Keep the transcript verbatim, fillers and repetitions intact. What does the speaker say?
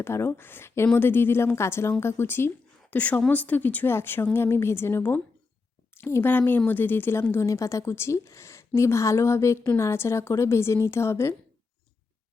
পারো। এর মধ্যে দিয়ে দিলাম কাঁচা লঙ্কা কুচি। তো সমস্ত কিছু একসঙ্গে আমি ভেজে নেব। এবার আমি এর মধ্যে দিয়ে দিলাম ধনে পাতা কুচি, দিয়ে ভালোভাবে একটু নাড়াচাড়া করে ভেজে নিতে হবে।